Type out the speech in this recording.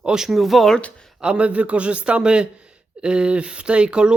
8 V, a my wykorzystamy w tej kolumnie.